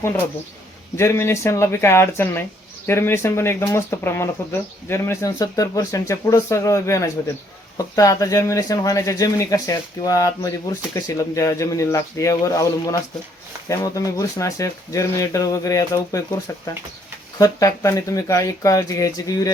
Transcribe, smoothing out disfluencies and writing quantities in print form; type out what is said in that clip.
पण राहतो. जर्मिनेशनला बी काय अडचण नाही. जर्मिनेशन पण एकदम मस्त प्रमाणात होतं. जर्मिनेशन 70%च्या पुढं सगळं बियाणाचे होते. फक्त आता जर्मिनेशन होण्याच्या जमिनी कशा आहेत किंवा आतमध्ये बुरशी कशी तुमच्या जमिनीला लागते यावर अवलंबून असतं. त्यामुळे तुम्ही बुरशीनाशक, जर्मिनेटर वगैरे याचा उपयोग करू शकता. खत टाकताना तुम्ही काय एक काळजी घ्यायची की युरिया.